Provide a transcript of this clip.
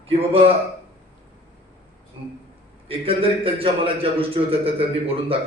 की बाबा एकंदरीत त्यांच्या मनात ज्या गोष्टी होत्या त्या त्यांनी बोलून दाखवल्या.